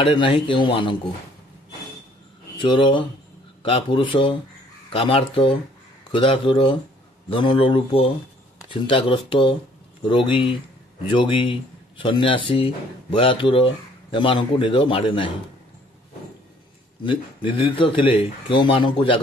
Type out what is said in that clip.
ମାଡ଼େ ନାହିଁ କେଉଁମାନଙ୍କୁ? ଚୋର, କାପୁରୁଷ, କାମାର୍ତ୍ତ, କ୍ଷୁଧାତୁର, ଧନଲୋଲୁପ, ଚିନ୍ତାଗ୍ରସ୍ତ, ରୋଗୀ, ଯୋଗୀ, ସନ୍ନ୍ୟାସୀ, ଭୟାତୁର ଏମାନଙ୍କୁ ନିଦ ମାଡ଼େ ନାହିଁ। ନିଦ୍ରିତ ଥିଲେ କେଉଁମାନଙ୍କୁ?